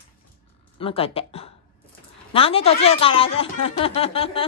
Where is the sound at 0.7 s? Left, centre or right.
Centre.